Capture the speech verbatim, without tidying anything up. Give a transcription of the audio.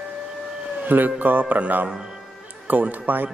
លើកកប្រណម្យកូនថ្វាយ។